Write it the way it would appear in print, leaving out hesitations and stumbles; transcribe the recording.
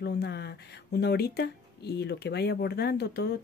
Una horita y lo que vaya bordando todo.